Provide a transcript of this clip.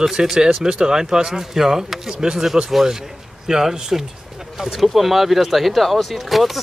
Also CCS müsste reinpassen. Ja. Das müssen Sie bloß wollen. Ja, das stimmt. Jetzt gucken wir mal, wie das dahinter aussieht kurz.